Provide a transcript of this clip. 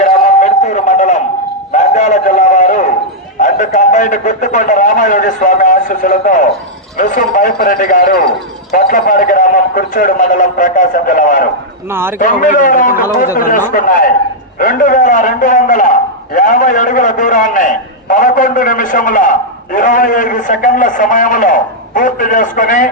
గ్రామం, మిడుతూరు మండలం, నంద్యాల జిల్లా వారు అండ్ కంబైన్డ్ గుత్తికొండ రామయోగి స్వామి ఆశీస్సులతో నుసుం బైపురెడ్డి గారు, పొట్లపాడు గ్రామం, కురిచేడు మండలం, ప్రకాశం జిల్లా వారు. 9వ రౌండ్ పూర్తి చేసుకున్నాయి. 2250 అడుగుల దూరాన్ని 11 నిమిషముల 25 సెకండ్ల సమయంలో పూర్తి చేసుకుని.